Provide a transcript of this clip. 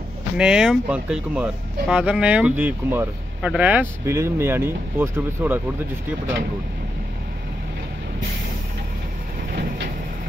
Name? Pankaj Kumar. Father name? Kuldeep Kumar. Address? Village Miani, post office Soda Khurd, district Pathankot.